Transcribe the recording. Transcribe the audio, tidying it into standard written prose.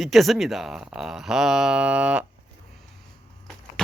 있겠습니다. 아하.